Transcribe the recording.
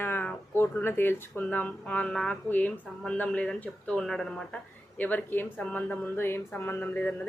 కోర్టులోనే తేల్చుకుందాం, నాకు ఏం సంబంధం లేదని చెప్తూ ఉన్నాడు అనమాట. ఎవరికి ఏం సంబంధం ఉందో ఏం సంబంధం లేదన్నది.